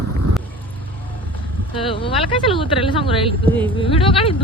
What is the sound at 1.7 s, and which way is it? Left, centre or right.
Speech, centre.